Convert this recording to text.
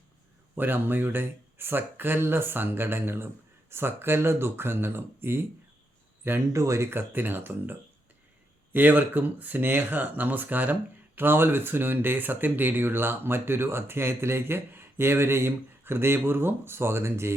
ഒരമ്മയുടെ സകല സങ്കടങ്ങളും സകല ദുഃഖങ്ങളും ഈ രണ്ടു വരി കത്തിനകത്തുണ്ട്. ഏവർക്കും സ്നേഹ നമസ്കാരം. ട്രാവൽ വിത്ത് സുനുവിന്റെ സത്യം തേടിയുള്ള മറ്റൊരു അധ്യായത്തിലേക്ക് ഏവരെയും ഹൃദയപൂർവ്വം സ്വാഗതം ചെയ്യുന്നു.